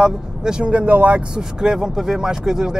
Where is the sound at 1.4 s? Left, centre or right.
Centre.